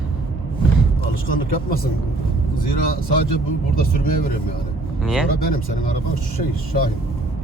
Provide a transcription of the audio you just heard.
Alışkanlık yapmasın. Zira sadece burada sürmeye veriyorum yani. Niye? Sonra benim, senin araban şey Şahin.